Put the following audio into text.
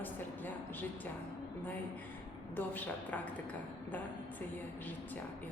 Простір для життя. Найдовша практика, да, це є життя. І